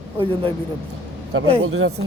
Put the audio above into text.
ওই জন্য বিরোধ। তারপরে বলতে চাচ্ছেন।